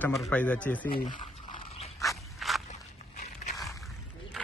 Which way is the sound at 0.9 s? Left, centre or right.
Centre.